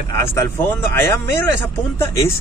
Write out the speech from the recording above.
Hasta el fondo, allá mero esa punta es